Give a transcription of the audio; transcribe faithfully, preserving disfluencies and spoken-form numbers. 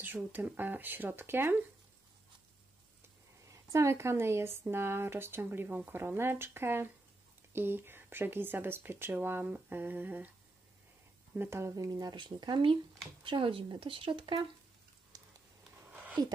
Z żółtym środkiem. Zamykany jest na rozciągliwą koroneczkę i brzegi zabezpieczyłam metalowymi narożnikami. Przechodzimy do środka. I